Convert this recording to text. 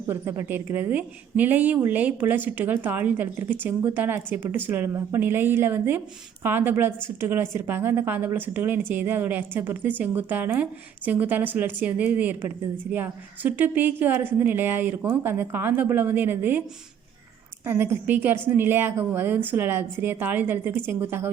பொருத்தப்பட்டிருக்கிறது. நிலையை உள்ளே புல சுற்றுகள் தாளின் தளத்திற்கு செங்குத்தான அச்சைப்பட்டு சுழலும். அப்போ நிலையில் வந்து காந்தப்புல சுற்றுகள் வச்சுருப்பாங்க. அந்த காந்தப்புல சுற்றுகளை என்ன செய்யுது? அதோடைய அச்சை பொறுத்து செங்குத்தான சுழற்சியை வந்து இது ஏற்படுத்துது. சரியா? சுற்று PQRS வந்து நிலையாக இருக்கும். அந்த காந்தப்புலம் வந்து என்னது? அந்த PQRS வந்து நிலையாகவும் அது வந்து சுழலாது. சரியா? தாளின் தளத்திற்கு செங்குத்தாக.